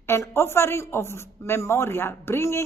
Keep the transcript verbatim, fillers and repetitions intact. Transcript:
An offering of memorial, bringing